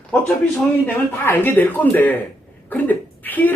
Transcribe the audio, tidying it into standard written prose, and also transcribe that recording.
어차피 성인이 되면 다 알게 될 건데, 그런데 피해를